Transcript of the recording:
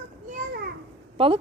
Balık.